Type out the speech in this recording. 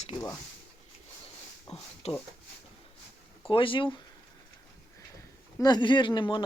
Хліва. О, то козів. На двір не можна.